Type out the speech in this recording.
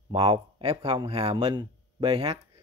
1 F0 Hà Minh BH.